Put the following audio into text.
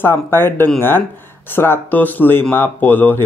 Sampai dengan 150.000.